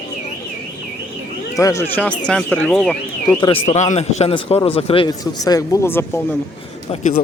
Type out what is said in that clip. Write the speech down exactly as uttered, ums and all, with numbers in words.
В той же час центр Львова, тут ресторани ще не скоро закриють, тут все як було заповнено, так і залишилося.